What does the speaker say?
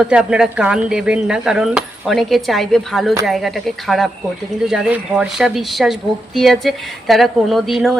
আপনারা কান দেবেন না, কারণ অনেকে চাইবে ভালো জায়গাটাকে খারাপ করতে, কিন্তু যাদের ভরসা, বিশ্বাস, ভক্তি আছে তারা কোনোদিনও।